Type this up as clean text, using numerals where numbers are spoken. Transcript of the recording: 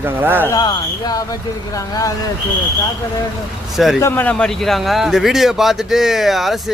இருக்காங்களா? அதான் இதை அமைச்சிருக்கிறாங்க. அது சாக்கடை சரி. சுத்தம் பண்ண மாட்டேங்கிறாங்க. இந்த வீடியோ பார்த்துட்டு அரசு.